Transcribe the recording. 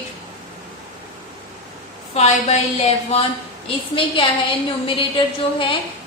5/11। इसमें क्या है, न्यूमरेटर जो है।